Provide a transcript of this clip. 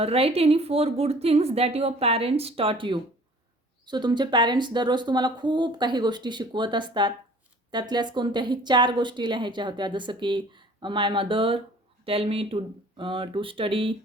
Write any four good things that your parents taught you. So तुमचे parents दररोज तुम्हाला खूप काही गोष्टी शिकवत असतात, त्यातल्याच कोणत्याही चार गोष्टी लिहायच्या होत्या, जसं की my mother tell me to study.